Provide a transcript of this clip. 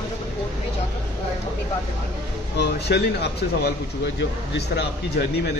Court में जाकर अपनी बात रखेंगे। शर्लिन, आपसे सवाल पूछूंगा, जो जिस तरह आपकी जर्नी मैंने।